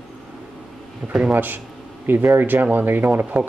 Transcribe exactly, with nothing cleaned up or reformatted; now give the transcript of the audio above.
And pretty much be very gentle in there. You don't want to poke